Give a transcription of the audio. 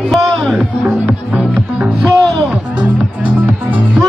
5, 4,